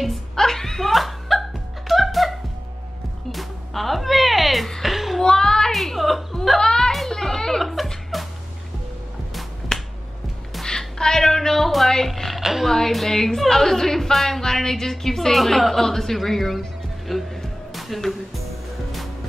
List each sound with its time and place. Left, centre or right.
0.0 s a sound: centre
1.9 s music: centre
4.8 s a sound: centre
5.2 s child singing: centre
5.7 s whimper: centre
6.6 s a sound: centre
7.7 s music: centre
9.7 s finger snapping: centre
10.6 s music: centre
12.4 s a sound: centre
12.6 s a woman's voice: centre
17.1 s music: centre